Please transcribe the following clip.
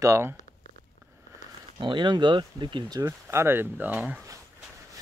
이런 걸 느낄 줄 알아야 됩니다.